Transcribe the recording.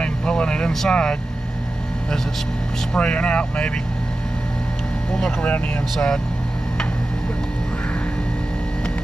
Pulling it inside as it's spraying out, maybe. We'll look around the inside.